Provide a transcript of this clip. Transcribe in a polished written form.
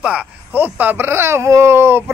Hoppa, bravo.